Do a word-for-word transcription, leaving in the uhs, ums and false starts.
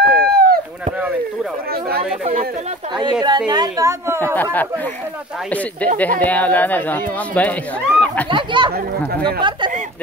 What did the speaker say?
En una nueva aventura, va, esperando ahí les guste. Ahí este. Dejen de hablar, Nelson. Gracias.